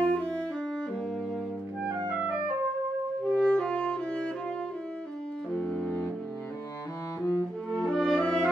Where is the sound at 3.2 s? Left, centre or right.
Centre.